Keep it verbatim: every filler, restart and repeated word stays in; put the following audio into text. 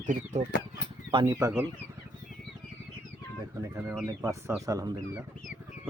অতিরিক্ত পানি পাগল। দেখুন, এখানে অনেক বাচ্চা আছে আলহামদুলিল্লাহ।